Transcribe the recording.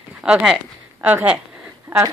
Okay. Okay. Okay.